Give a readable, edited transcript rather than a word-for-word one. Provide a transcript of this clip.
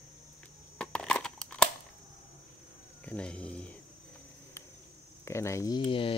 Cái này với.